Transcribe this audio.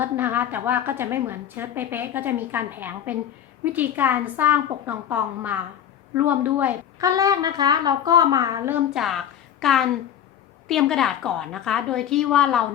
ตนะคะ แต่ว่าก็จะไม่เหมือนเชิ้ตเป๊ะๆก็จะมีการแผงเป็นวิธีการสร้างปกดองตองมาร่วมด้วย ขั้นแรกนะคะเราก็มาเริ่มจากการ เตรียมกระดาษก่อนนะคะ โดยที่ว่าเรา